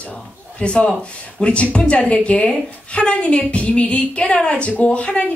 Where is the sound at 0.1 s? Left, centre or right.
Left.